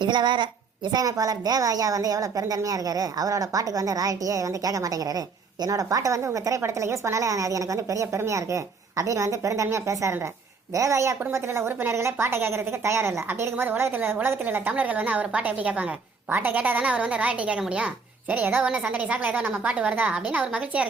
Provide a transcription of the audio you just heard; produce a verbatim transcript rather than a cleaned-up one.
இதில் வேற இசையமைப்பாளர் தேவ ஐயா வந்து எவ்வளோ பெருந்தன்மையாக இருக்காரு, அவரோட பாட்டுக்கு வந்து ராயல்ட்டியே வந்து கேட்க மாட்டேங்கிறாரு. என்னோட பாட்டை வந்து உங்கள் திரைப்படத்தில் யூஸ் பண்ணாலே அது எனக்கு வந்து பெரிய பெருமையாக இருக்குது அப்படின்னு வந்து பெருந்தன்மையாக பேசுறாருன்ற. தேவ ஐயா குடும்பத்தில் உள்ள உறுப்பினர்களே பாட்டை கேட்கறதுக்கு தயார் இல்லை. அப்படி இருக்கும்போது உலகத்தில் உலகத்தில் உள்ள தமிழர்கள் வந்து அவர் பாட்டை எப்படி கேட்பாங்க? பாட்டை கேட்டால் தானே அவர் வந்து ராயல்ட்டி கேட்க முடியும். சரி, ஏதோ ஒன்று சந்தடி சாக்கில் ஏதோ நம்ம பாட்டு வருதா அப்படின்னு அவர் மகிழ்ச்சியாக.